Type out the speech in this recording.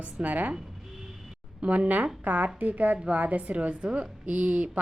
చూస్తున్నారా? మొన్న కార్తీక ద్వాదశి రోజు ఈ.